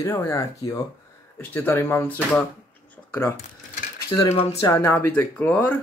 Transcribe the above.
Video nějaký, jo. Ještě tady mám třeba, sakra, ještě tady mám třeba nábytek Clor.